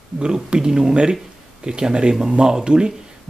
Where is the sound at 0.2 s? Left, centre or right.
Centre.